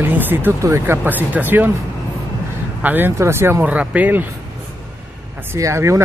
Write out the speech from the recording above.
El Instituto de Capacitación. Adentro hacíamos rapel. Así había una.